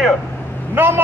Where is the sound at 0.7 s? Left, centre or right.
Right.